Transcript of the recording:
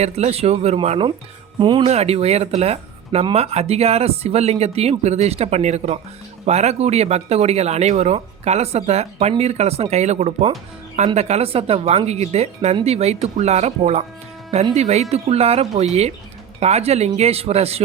உயரத்தில் சிவபெருமானும் 3 அடி உயரத்தில் நம்ம அதிகார சிவலிங்கத்தையும் பிரதிஷ்டை பண்ணியிருக்கிறோம். வரக்கூடிய பக்த கொடிகள் அனைவரும் கலசத்தை பன்னீர் கலசம் கையில் கொடுப்போம். அந்த கலசத்தை வாங்கிக்கிட்டு நந்தி வயிற்றுக்குள்ளார போகலாம். நந்தி வயிற்றுக்குள்ளார போய் ராஜலிங்கேஸ்வரர்.